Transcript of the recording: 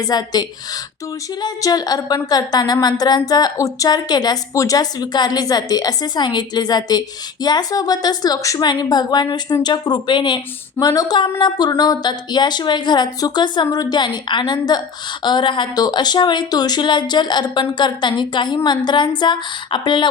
जाते. तुळशीला जल अर्पण करताना मंत्रांचा उच्चार केल्यास पूजा स्वीकारली जाते असे सांगितले जाते. यासोबतच लक्ष्मी आणि भगवान विष्णूंच्या कृपेने मनोकामना पूर्ण होतात. याशिवाय घरात सुख, समृद्धी आणि आनंद राहतो. अशा वेळी तुळशीला जल अर्पण करताना काही मंत्रांचा आपल्याला.